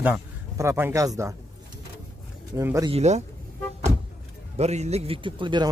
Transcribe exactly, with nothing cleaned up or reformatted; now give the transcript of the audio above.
Propan gazda. o'n bir yili bir yillik выкуп qilib beraman.